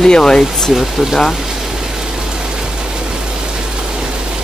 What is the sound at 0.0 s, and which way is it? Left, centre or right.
Speech, left.